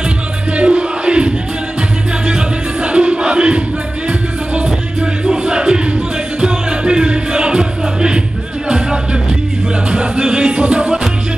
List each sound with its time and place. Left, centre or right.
0.5 s crowd: right
2.2 s music: right